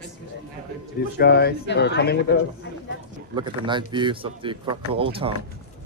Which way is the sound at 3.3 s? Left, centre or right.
Centre.